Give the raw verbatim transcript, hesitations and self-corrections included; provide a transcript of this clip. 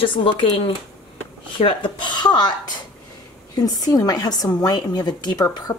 Just looking here at the pot, you can see we might have some white and we have a deeper purple.